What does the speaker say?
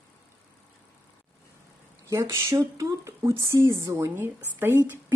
Якщо тут у цій зоні стоїть